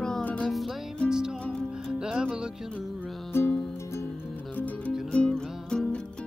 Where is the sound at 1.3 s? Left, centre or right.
Centre.